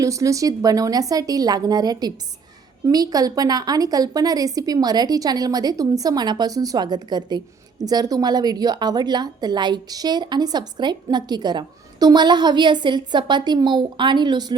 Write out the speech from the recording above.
लुसलुशीत बनवण्यासाठी लागणाऱ्या टिप्स. मी कल्पना आणि कल्पना रेसिपी मराठी चॅनेलमध्ये तुमचं मनापासून स्वागत करते. जर तुम्हाला व्हिडिओ आवडला तर लाईक, शेअर आणि सबस्क्राईब नक्की करा. तुम्हाला हवी असेल चपाती मऊ आणि लुसलुशीत.